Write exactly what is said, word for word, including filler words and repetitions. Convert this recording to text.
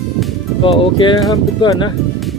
ก็โอเคนะครับเพื่อนๆนะ